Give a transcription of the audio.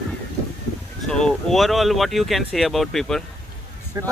So overall, what you can say about paper?